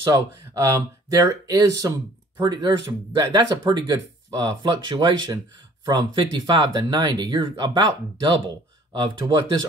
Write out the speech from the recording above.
So there is some pretty, there's some, that's a pretty good fluctuation from 55 to 90. You're about double of to what this